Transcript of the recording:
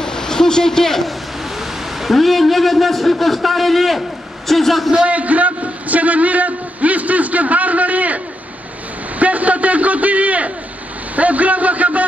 Слушайте, ние неведнъж сме повтаряли, че зад моя гръб се намират истински варвари. 500 години ограбваха.